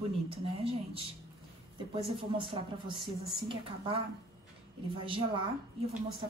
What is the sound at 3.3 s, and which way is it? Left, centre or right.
Speech, centre.